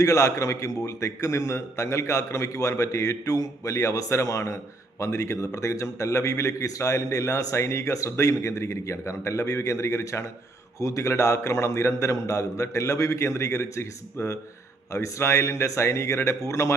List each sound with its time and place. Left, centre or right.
0.0 s a man's voice: left